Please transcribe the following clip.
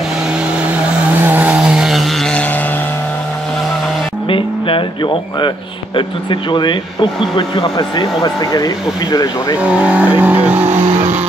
Ménal durant toute cette journée. Beaucoup de voitures à passer. On va se régaler au fil de la journée avec.